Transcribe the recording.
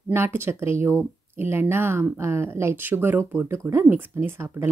நாட்டு சர்க்கரையோ இல்லைன்னா லைட் சுகரோ போட்டு கூட மிக்ஸ் பண்ணி சாப்பிடலாம்.